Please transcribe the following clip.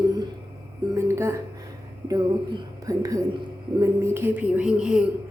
มันก็ ดูเผินๆมันมีแค่ผิวแห้งๆ